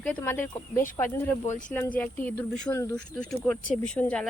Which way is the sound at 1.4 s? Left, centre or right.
Left.